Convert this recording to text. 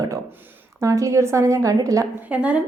കേട്ടോ. നാട്ടിൽ ഈ ഒരു സാധനം ഞാൻ കണ്ടിട്ടില്ല. എന്നാലും.